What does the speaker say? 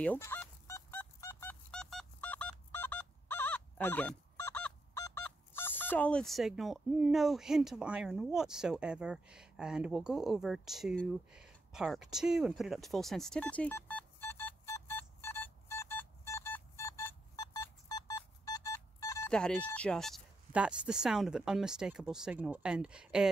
Field. Again, solid signal, no hint of iron whatsoever. And we'll go over to Park 2 and put it up to full sensitivity. That is just, that's the sound of an unmistakable signal. And